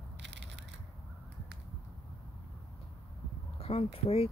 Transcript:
Can't wait.